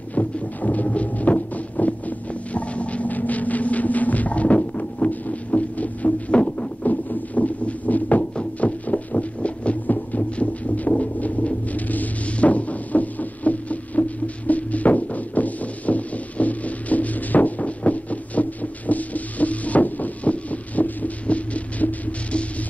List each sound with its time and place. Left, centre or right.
0.1 s music: left
6.9 s a sound: left
8.2 s music: left